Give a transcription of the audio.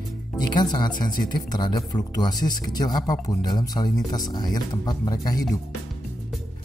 Ikan sangat sensitif terhadap fluktuasi sekecil apapun dalam salinitas air tempat mereka hidup.